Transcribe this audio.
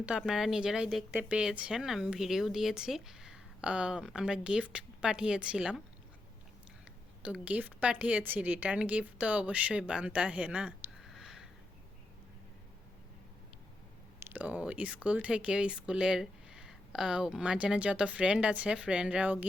তো আপনারা নিজেরাই দেখতে পেয়েছেন, আমি ভিডিও দিয়েছি। আমরা গিফট পাঠিয়েছিলাম। তো গিফট পাঠিয়েছি, রিটার্ন গিফট তো অবশ্যই বানতা হে না। তো স্কুল থেকে স্কুলের মার্জানের যত ফ্রেন্ড আছে ফ্রেন্ডরাও।